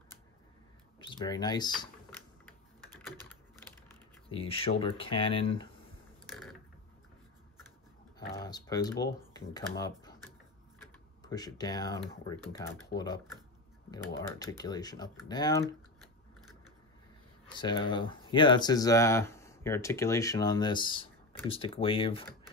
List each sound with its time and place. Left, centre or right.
0.9 s speech: centre
3.3 s typing: centre
4.3 s speech: left
8.4 s speech: centre
11.2 s speech: centre
17.5 s speech: centre